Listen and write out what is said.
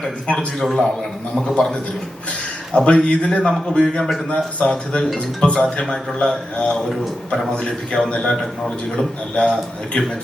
ടെക്നോളജിയിലുള്ള ആളാണ്, നമുക്ക് പറഞ്ഞു തരും. അപ്പോൾ ഇതിൽ നമുക്ക് ഉപയോഗിക്കാൻ പറ്റുന്ന സാധ്യത, ഇപ്പോൾ സാധ്യമായിട്ടുള്ള ഒരു പരമാവധി ലഭിക്കാവുന്ന എല്ലാ ടെക്നോളജികളും എല്ലാ എക്യുപ്മെന്റ്സും.